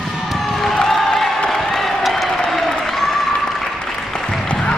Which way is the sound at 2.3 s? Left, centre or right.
Centre.